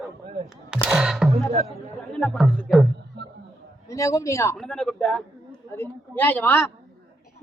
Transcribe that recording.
என்ன கூப்பிட்டீங்க? உன்னை கூப்பிட்டேன். அது ஏன் எஜமா?